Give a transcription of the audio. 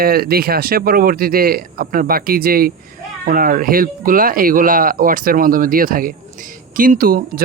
দেখে আসে, পরবর্তীতে আপনার বাকি যেই ওনার হেল্পগুলা এইগুলা হোয়াটসঅ্যাপের মাধ্যমে দিয়ে থাকে। কিন্তু।